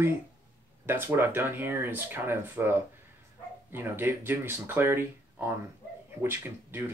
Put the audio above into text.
That's what I've done here is kind of, you know, giving you some clarity on what you can do to